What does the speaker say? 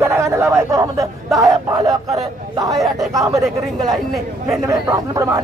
ඉගෙන ගන්න ළමයි කොහොමද 10 15ක් අර 10 8 කාමරයක රිංගලා ඉන්නේ? මෙන්න මේ ප්‍රශ්න ප්‍රමාණය.